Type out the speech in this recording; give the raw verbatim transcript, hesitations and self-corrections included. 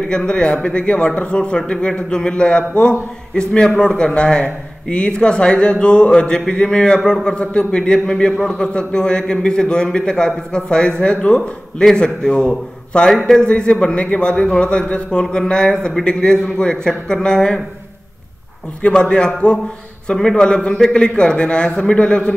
के अंदर यहाँ पे देखिए water source certificate जो मिल रहा है आपको, इसमें अपलोड करना है। इसका साइज है जो जेपीजी में भी अपलोड कर सकते हो, पीडीएफ में भी अपलोड कर सकते हो, एक एमबी से दो एमबी तक आप इसका साइज है जो ले सकते हो। सारी डिटेल सही से भरने के बाद थोड़ा सा नीचे स्क्रॉल करना है, सभी डिक्लेरेशन को एक्सेप्ट करना है। उसके बाद ये आपको सबमिट वाले ऑप्शन पे क्लिक कर देना है। सबमिट वाले ऑप्शन।